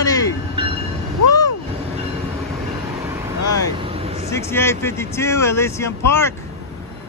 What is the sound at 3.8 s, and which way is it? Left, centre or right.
Vehicle, centre.